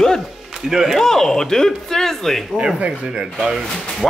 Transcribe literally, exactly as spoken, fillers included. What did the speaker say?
Good. You know, whoa, dude, seriously. Everything's in there, bones.